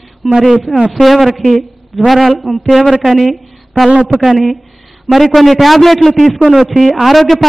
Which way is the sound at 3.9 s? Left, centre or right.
Right.